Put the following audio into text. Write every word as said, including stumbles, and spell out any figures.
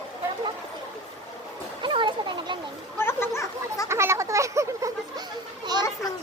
Four o'clock. Ano oras na tayo naglanding? four o'clock na. Akala ko twelve. Oras ng